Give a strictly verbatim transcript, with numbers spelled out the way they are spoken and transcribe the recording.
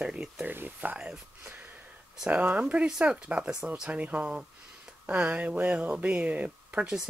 thirty thirty-five. So I'm pretty stoked about this little tiny haul. I will be purchasing.